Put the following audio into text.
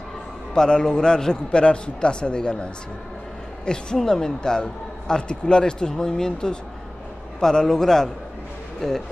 para lograr recuperar su tasa de ganancia. Es fundamental articular estos movimientos para lograr